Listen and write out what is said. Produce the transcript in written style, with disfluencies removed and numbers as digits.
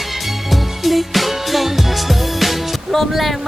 ลมแรง